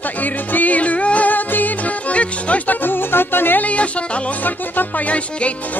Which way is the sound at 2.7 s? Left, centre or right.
Left.